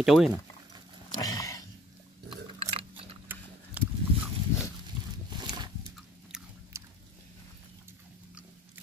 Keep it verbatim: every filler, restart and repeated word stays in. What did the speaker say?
Chuối nè.